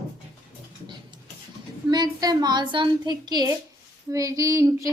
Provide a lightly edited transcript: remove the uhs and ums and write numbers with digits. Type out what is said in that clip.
আমি একটা আমাজন থেকে ভেরি।